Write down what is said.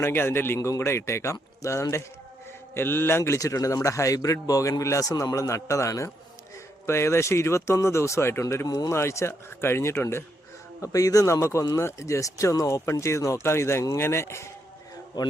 വേണമെങ്കിൽ അതിന്റെ ലിങ്കും കൂടെ ഇട്ടേക്കാം. അതുകൊണ്ട് എല്ലാം കിളിച്ചിട്ടുണ്ട്. നമ്മുടെ ഹൈബ്രിഡ് ബോഗൻവില്ലാസും നമ്മൾ നട്ടതാണ്. ഇപ്പോൾ ഏകദേശം 21 ദിവസമായിട്ടുണ്ട്, ഒരു 3 ആഴ്ച കഴിഞ്ഞിട്ടുണ്ട്. അപ്പോൾ ഇത് നമുക്കൊന്ന് ജസ്റ്റ് ഒന്ന് ഓപ്പൺ ചെയ്ത് നോക്കാം, ഇതെങ്ങനെ.